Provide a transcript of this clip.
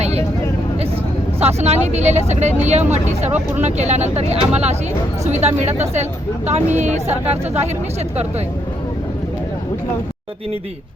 नाहीये. ते शासनाने दिलेले सगळे नियम अटी सर्व पूर्ण केल्यानंतरही आम्हाला अशी सुविधा मिळत असेल तर आम्ही सरकारचा जाहीर निषेध करतोय. प्रतिनिधी.